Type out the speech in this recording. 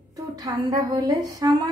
একটু ঠান্ডা হলে সামান্য।